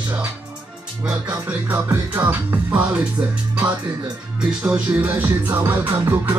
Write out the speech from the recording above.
Welcome prika prika, palice, batine, pištoši, lešica, welcome to.